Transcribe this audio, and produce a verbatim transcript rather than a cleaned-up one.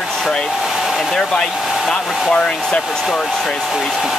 Tray, and thereby not requiring separate storage trays for each component.